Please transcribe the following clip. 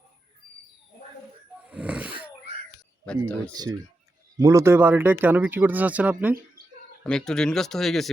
বাধ্য হয়েছি। বুঝছি। মূলত এই বাড়িটা কেন বিক্রি করতে চাচ্ছেন আপনি? আমি একটু ঋণগ্রস্ত হয়ে গেছি।